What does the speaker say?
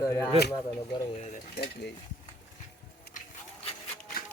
মাথা গরম হয়ে যায় দেখলেই।